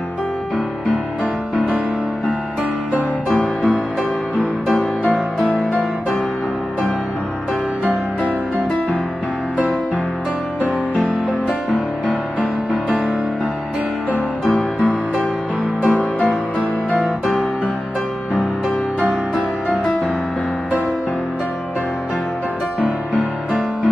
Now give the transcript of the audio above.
(no speech)